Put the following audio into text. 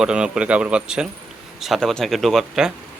কটনের উপরে কাপড় পাচ্ছেন, সাথে পাচ্ছেন একটা দোপাট্টা।